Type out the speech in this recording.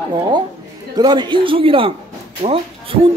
그 다음에 인숙이랑,